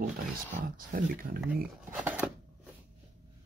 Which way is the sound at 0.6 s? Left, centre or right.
Right.